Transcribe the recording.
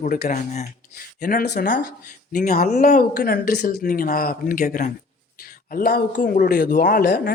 கொடுக்குறாங்க. என்னென்னு சொன்னால், நீங்கள் அல்லாவுக்கு நன்றி செலுத்துனீங்களா அப்படின்னு கேட்குறாங்க. அல்லாவுக்கு உங்களுடைய துவால.